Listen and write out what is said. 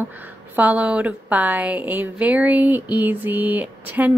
Followed by a very easy 10